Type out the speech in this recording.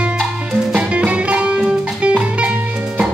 (no speech)